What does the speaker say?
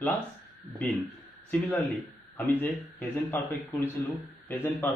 Plus been. Similarly, আমি যে present perfect কৰিছিলোঁ, প্ৰেজেণ্ট।